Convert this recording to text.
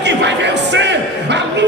Que vai vencer a luta.